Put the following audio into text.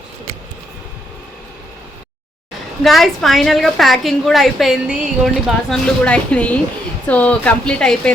Guys ఫైనల్గా packing కూడా అయిపోయింది. ఇగోండి బాసన్లు కూడా అయినాయి. సో కంప్లీట్ అయిపోయింది.